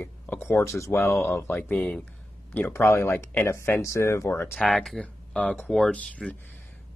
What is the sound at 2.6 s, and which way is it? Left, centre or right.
Speech, left.